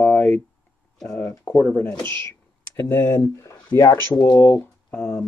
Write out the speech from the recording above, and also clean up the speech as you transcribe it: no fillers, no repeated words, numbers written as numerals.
by 1/4 of an inch. And then the actual